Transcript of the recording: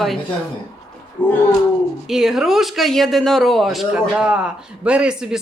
Не тягни. Игрушка єдинорожка. Єдинорожка. Да. Бери собі.